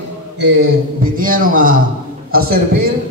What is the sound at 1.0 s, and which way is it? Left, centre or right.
A man's voice, right.